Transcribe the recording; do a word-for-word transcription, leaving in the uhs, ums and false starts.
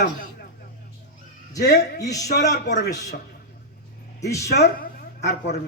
যে ঈশ্বর আর পরমেশ্বর, ঈশ্বর আর পরমেশ্বর।